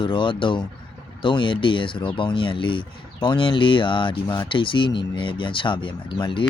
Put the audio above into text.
ဆိုတော့3 3ရယ်1ရယ်ဆိုတော့ပေါင်းခြင်းက4ပေါင်းခြင်း4ကဒီမှာထိပ်စီးအနေနဲ့ပြန်ချပေးမယ်ဒီမှာ4။